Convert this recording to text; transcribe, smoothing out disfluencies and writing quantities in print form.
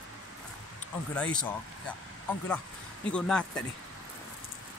On kyllä iso ja on kyllä, niin kuin näette, niin.